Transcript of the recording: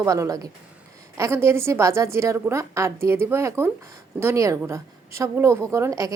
ভালো লাগে। এখন দিয়ে দিচ্ছি বাজার জিরার গুঁড়া, আর দিয়ে দিব এখন ধনিয়ার গুঁড়া। সবগুলো উপকরণ এক।